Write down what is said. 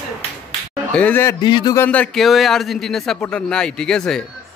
এই যে ডিশ দোকানদার কেউ আর্জেন্টিনা সাপোর্টার নাই, ঠিক আছে?